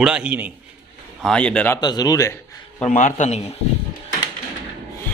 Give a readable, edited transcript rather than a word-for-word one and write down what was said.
उड़ा ही नहीं। हाँ ये डराता ज़रूर है पर मारता नहीं है।